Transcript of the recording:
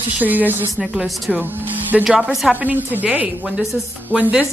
To show you guys this necklace too. The drop is happening today. When this